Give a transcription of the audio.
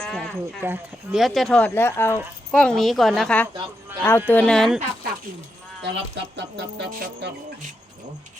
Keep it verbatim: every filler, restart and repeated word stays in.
สาธุจ้ะเดี๋ยวจะถอดแล้วเอากล้องนี้ก่อนนะคะ เอาตัวนั้น ตับตับ ตับตับตับตับตับตับตับ